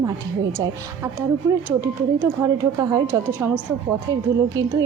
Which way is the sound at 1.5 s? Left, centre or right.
Centre.